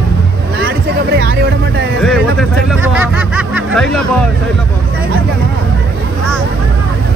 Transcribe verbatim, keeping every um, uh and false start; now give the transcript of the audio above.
நான் அடிச்சதுக்கு அப்புறம் யாரையும் விட மாட்டேன். ஏய், ஒருத்தர் சைடுல போ, சைடுல போ, சைடுல போ.